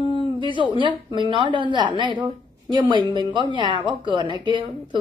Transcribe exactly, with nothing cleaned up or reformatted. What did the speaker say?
Ví dụ nhé, mình nói đơn giản này thôi, như mình mình có nhà có cửa này kia.